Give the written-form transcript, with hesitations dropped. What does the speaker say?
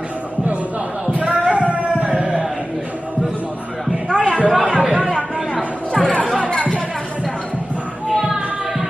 对，我知道，我知道。对，这是什么？高粱，高粱，高粱，高粱，下掉，下掉，下掉，下掉。